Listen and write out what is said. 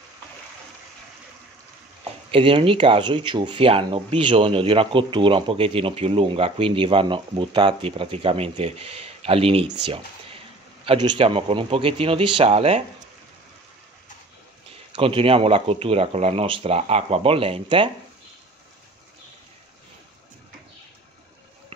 Ed in ogni caso i ciuffi hanno bisogno di una cottura un pochettino più lunga, quindi vanno buttati praticamente all'inizio. Aggiustiamo con un pochettino di sale, continuiamo la cottura con la nostra acqua bollente.